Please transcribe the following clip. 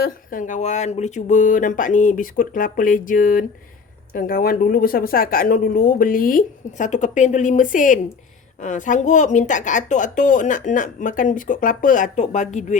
Kawan-kawan boleh cuba, nampak ni biskut kelapa legend. Kawan-kawan dulu besar-besar Kak Noh dulu beli satu keping tu 5 sen. Sanggup minta kat atuk-atuk nak makan biskut kelapa, atuk bagi duit.